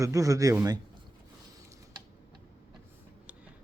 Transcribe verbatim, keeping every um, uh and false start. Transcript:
Дуже дивний.